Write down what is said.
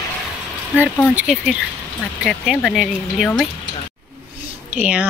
घर पहुंच के फिर बात करते हैं, बने रहिए वीडियो में। तो यहाँ।